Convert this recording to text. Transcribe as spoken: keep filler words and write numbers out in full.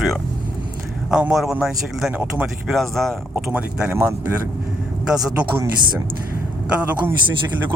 Ama bu arabanın aynı şekilde hani otomatik, biraz daha otomatik, hani mantıklı, gaza dokun gitsin. Gaza dokun gitsin şekilde.